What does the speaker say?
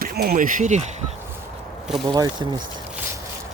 Прямому ефірі пробивається місце.